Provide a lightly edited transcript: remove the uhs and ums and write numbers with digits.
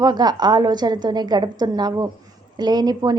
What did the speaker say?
ఆలోచనతోనే గడుపుతున్నావు. లేనిపోని.